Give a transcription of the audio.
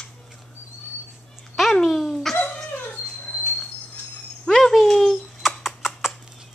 Emmy. Ruby.